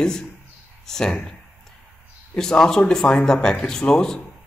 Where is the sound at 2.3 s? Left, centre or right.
Centre.